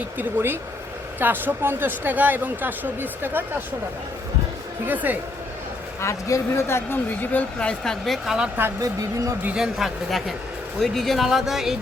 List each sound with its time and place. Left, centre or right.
0.2 s a woman's voice: right
4.9 s a woman's voice: right
6.0 s speech: left
7.2 s speech: left
7.7 s speech: centre
8.8 s speech: right
9.6 s speech: centre